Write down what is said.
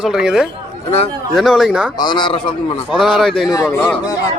சொல்கிறீங்க இது? என்ன? இது என்ன விலைங்கண்ணா? 16 சொல்லுங்கண்ணா. 16,500 ரூபாங்களா?